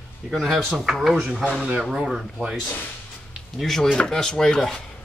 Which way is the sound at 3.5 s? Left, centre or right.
Centre.